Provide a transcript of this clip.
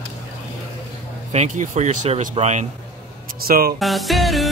Thank you for your service, Brian. So.